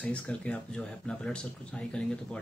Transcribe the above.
Exercise करके आप जो है अपना blood circulation high करेंगे तो बॉडी।